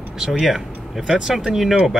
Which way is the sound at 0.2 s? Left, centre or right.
Centre.